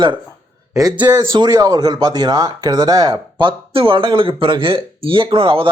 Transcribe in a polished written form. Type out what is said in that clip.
SJ Surya அவர்கள் பார்த்தீங்கன்னா கிட்டத்தட்ட 10 வருடங்களுக்கு பிறகு இயக்குனர் அவதாரம்.